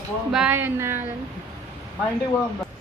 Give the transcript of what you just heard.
Bye అన్న. మా ఇంటికి పోదాం.